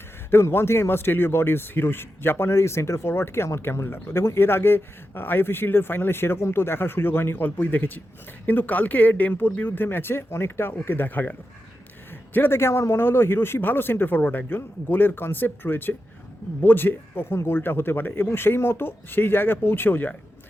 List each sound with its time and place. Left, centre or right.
0.4 s a man's voice: left